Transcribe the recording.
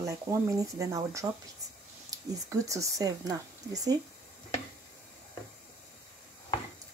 Like 1 minute, then I will drop it. It's good to serve now. You see?